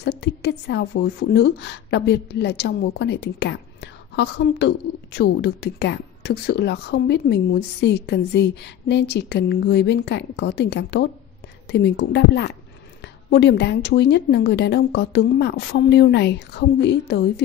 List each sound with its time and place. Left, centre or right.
0.0 s a woman's voice: left